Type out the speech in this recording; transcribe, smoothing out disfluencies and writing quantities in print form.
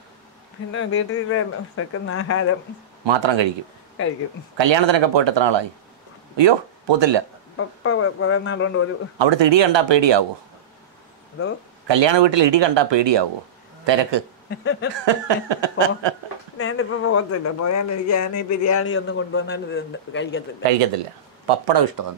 പിന്നെ വീട്ടിൽ വെക്കുന്ന ആഹാരം മാത്രം കഴിക്കും. കഴിക്കും. കല്യാണത്തിനൊക്കെ പോയിട്ട് എത്ര നാളായി? അയ്യോ, പോത്തില്ല. ഇപ്പം കുറേ നാളുകൊണ്ട് ഒരു അവിടുത്തെ ഇടി കണ്ടാൽ പേടിയാവോ? അതോ കല്യാണ വീട്ടിൽ ഇടി കണ്ടാൽ പേടിയാവോ? തിരക്ക്. ഞാനിപ്പോൾ പോകത്തില്ല. പോയാൽ എനിക്ക് ഞാൻ ഈ ബിരിയാണി ഒന്നും കൊണ്ടുവന്നാൽ കഴിക്കത്തില്ല. കഴിക്കത്തില്ല. പപ്പടം ഇഷ്ടമാണ്.